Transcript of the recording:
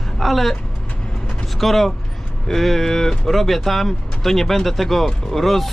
Ale skoro robię tam, to nie będę tego.